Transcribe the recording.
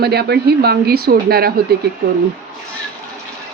मध्ये आपण ही वांगी सोडणार आहोत एक एक करून.